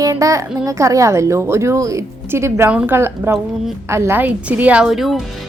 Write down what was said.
ചെയ്യേണ്ട നിങ്ങൾക്കറിയാമല്ലോ, ഒരു ഇച്ചിരി brown colour, brown അല്ല, ഇച്ചിരി ആ ഒരു